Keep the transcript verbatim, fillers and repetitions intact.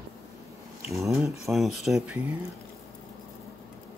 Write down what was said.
All right, final step here.